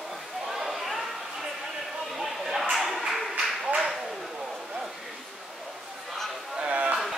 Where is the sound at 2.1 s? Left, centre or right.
Centre.